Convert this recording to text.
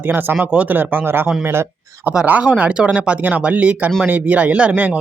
பார்த்தீங்கன்னா செம கோவத்தில் இருப்பாங்க ராகவன் மேலே. அப்போ ராகவன் அடித்த உடனே பார்த்தீங்கன்னா வள்ளி, கண்மணி, வீரா எல்லாருமே அங்கே.